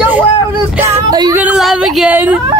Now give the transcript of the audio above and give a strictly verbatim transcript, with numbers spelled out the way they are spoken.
Are you gonna laugh again?